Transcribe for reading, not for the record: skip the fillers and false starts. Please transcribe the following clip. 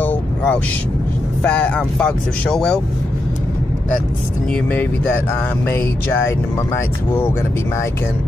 Fugs of Shorwell. That's the new movie that me, Jade and my mates were all going to be making.